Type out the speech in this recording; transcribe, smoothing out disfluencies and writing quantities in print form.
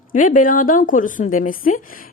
Ve beladan korusun demesi.